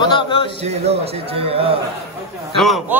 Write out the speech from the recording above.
Siji lho, siji ya. Lho.